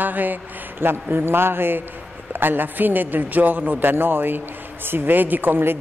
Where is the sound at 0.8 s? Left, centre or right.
Right.